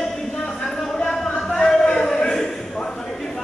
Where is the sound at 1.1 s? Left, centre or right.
Centre.